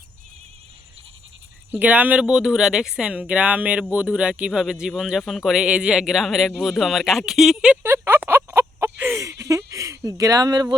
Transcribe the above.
গ্রামের বধূরা দেখছেন, গ্রামের বধূরা কিভাবে জীবনযাপন করে। এই যে গ্রামের এক বধূ আমার কাকি। গ্রামের।